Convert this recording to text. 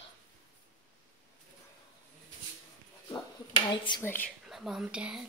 Light switch, my mom and dad.